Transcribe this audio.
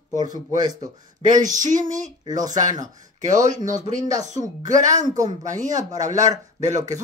Por supuesto, del Shimi Lozano, que hoy nos brinda su gran compañía para hablar de lo que